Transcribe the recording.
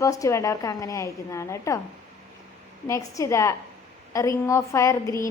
Post വേണ്ടവർക്ക് അങ്ങനെ അയക്കുന്നതാണ് കേട്ടോ. നെക്സ്റ്റ് ഇതാ ring of fire green.